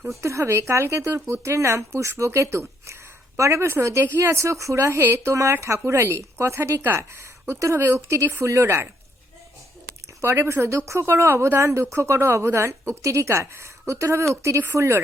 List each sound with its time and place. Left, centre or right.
0.2 s speech: right
10.2 s speech: right